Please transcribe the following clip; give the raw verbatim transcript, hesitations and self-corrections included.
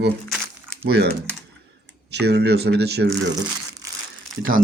Bu. Bu yani. Çevriliyorsa bir de çevriliyordur. Bir tane.